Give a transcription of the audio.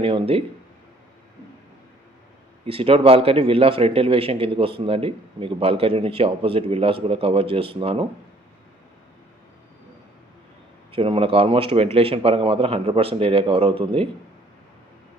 ఉంది. ఈ sitout balcony villa front elevation కిందకి వస్తుందండి. మీకు బాల్కనీ నుంచి ఆపోజిట్ విల్లాస్ కూడా కవర్ చేస్తున్నాను. చూడండి, మనకు ఆల్మోస్ట్ వెంటిలేషన్ పరంగా మాత్రం 100% ఏరియా కవర్ అవుతుంది.